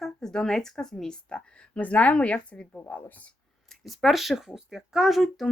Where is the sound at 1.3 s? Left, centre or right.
Left.